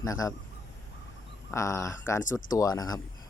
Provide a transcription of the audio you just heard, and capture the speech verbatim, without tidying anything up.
นะครับ อ่าการทรุดตัวนะครับ